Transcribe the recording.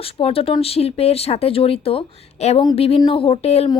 পর্যটন শিল্পের সাথে জড়িত এবং বিভিন্ন হোটেল।